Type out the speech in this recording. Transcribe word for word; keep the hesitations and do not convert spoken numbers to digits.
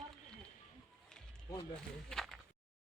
કોણ બેઠું?